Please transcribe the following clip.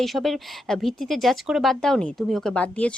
এইসবের ভিত্তিতে জাজ করে বাদ দাওনি, তুমি ওকে বাদ দিয়েছো।